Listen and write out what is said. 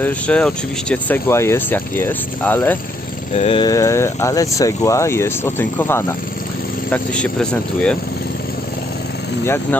Że oczywiście cegła jest jak jest, ale cegła jest otynkowana. Tak to się prezentuje. Jak na